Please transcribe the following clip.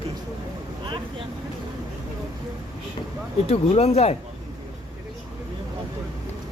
একটু ঘুরন যায়।